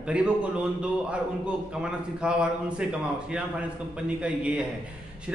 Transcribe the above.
गरीबों को लोन दो और उनको कमाना सिखाओ और उनसे कमाओ। श्रीराम फाइनेंस कंपनी का ये है।